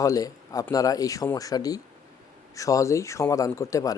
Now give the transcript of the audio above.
তাহলে আপনারা এই সমস্যাটি সহজেই সমাধান করতে পারবেন।